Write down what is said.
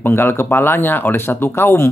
Penggal kepalanya oleh satu kaum.